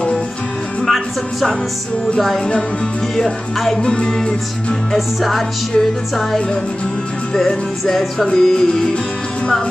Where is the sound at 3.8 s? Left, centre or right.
Left.